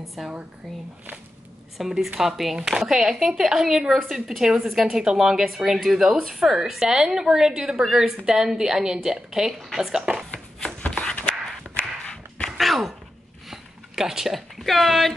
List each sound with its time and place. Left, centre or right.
0.2 s a woman's voice: centre
1.8 s a woman's voice: centre
11.1 s a sound: left
12.4 s thunk: centre
13.5 s a sound: centre
14.6 s speech: centre